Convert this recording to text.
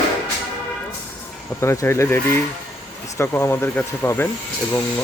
আপনারা চাইলে রেডি স্টকও আমাদের কাছে পাবেন এবং।